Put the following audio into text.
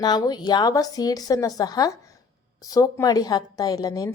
ನಾವು ಯಾವ ಸೀಡ್ಸನ್ನು ಸಹ ಸೋಕ್ ಮಾಡಿ ಹಾಕ್ತಾ ಇಲ್ಲ.